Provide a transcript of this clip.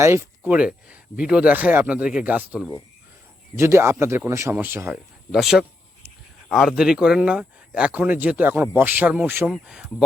Live করে video দেখায় আপনাদেরকে গাছ তুলব, যদি আপনাদের কোনো সমস্যা হয়। দর্শক, আর দেরি করেন না, এখনই যেহেতু এখন বর্ষার মৌসুম।